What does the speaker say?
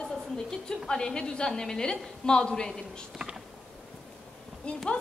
Yasasındaki tüm aleyhe düzenlemelerin mağduru edilmiştir. İnfaz